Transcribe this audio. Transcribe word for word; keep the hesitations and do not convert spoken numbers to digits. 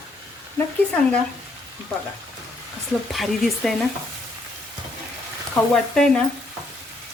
नक्की सांगा. बघा कसलं भारी दिसतंय ना, खाऊ वाटतंय ना.